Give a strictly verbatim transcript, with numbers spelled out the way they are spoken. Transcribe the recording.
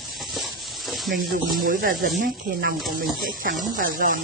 Mình dùng muối và giấm ấy, thì lòng của mình sẽ trắng và giòn.